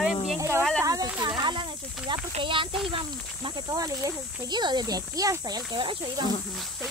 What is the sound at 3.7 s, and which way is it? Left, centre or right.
Speech, right.